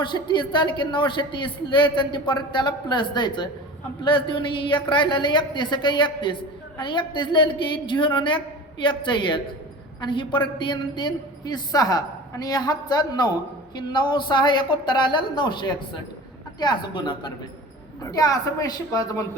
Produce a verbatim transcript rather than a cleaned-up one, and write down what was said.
नऊशे तीस झाले की नऊशे तीस लिहायचं आणि ते परत त्याला प्लस द्यायचं आणि प्लस देऊन ही एक राहिलेलं एकतीस का एकतीस आणि एकतीस लिहिलं की झिरो आणि एक एकचं एक आणि ही परत तीन आणि तीन ही सहा आणि हे हातचा नऊ, ही नऊ सहा एक उत्तर आलेलं नऊशे एकसष्ट. आणि ते असं गुणाकार बे, ते असं मी शिकवायचं म्हणतो.